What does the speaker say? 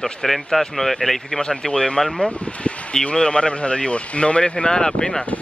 1930, es el edificio más antiguo de Malmö y uno de los más representativos. No merece nada la pena.